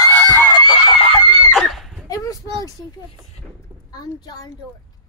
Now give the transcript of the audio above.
Ever spelling secrets? I'm John Dork.